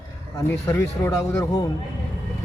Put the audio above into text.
आणि service road अगोदर होऊन.